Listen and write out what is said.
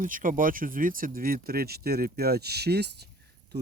Бачу звідси 2, 3, 4, 5, 6.